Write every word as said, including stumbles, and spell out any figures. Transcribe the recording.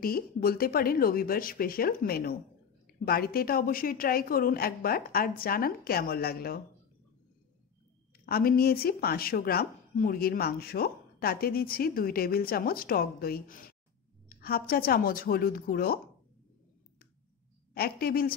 এটি বলতে পারেন রবিবার স্পেশাল মেনু। বাড়িতে এটা অবশ্যই ট্রাই করুন একবার আর জানান কেমন লাগলো। আমি নিয়েছি পাঁচশো গ্রাম মুরগির মাংস, তাতে দিচ্ছি দুই টেবিল চামচ টক দই, হাফ চা চামচ হলুদ গুঁড়ো, এক টেবিল।